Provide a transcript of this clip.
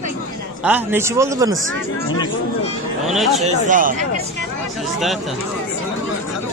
Ha, nechi bo'ldi bunisi? 13. 13 13. Sizda.